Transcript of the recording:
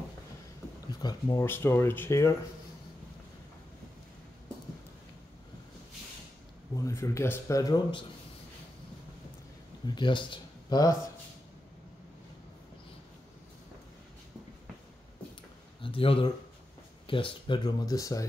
You've got more storage here. One of your guest bedrooms, your guest bath, and the other guest bedroom on this side.